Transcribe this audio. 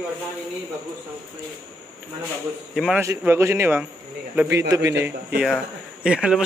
Warna ini bagus sampai mana bagus? Gimana sih bagus ini, Bang? Ini ya. Lebih hidup ini. Iya. Iya, lemes.